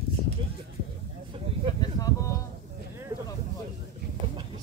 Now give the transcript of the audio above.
4번.